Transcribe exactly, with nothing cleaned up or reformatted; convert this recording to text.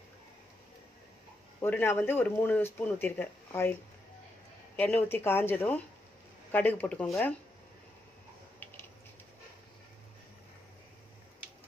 ஒரு நான் வந்து ஒரு மூணு ஸ்பூன் ஊற்றிருக்கேன் ஆயில். எண்ணெய் ஊற்றி காஞ்சதும் கடுகு போட்டுக்கோங்க.